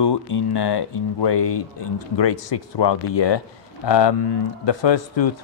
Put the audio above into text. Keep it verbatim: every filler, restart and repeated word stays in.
In, uh, in grade in grade six throughout the year. Um, the first two.